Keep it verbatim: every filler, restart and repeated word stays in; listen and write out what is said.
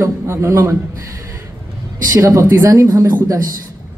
לא, ארנון ממן. שיר הפרטיזנים המחודש.